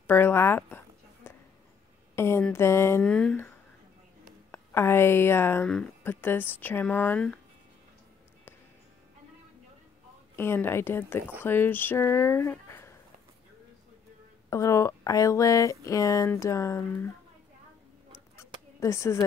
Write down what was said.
burlap, and then I put this trim on, and I did the closure, a little eyelet, and this is a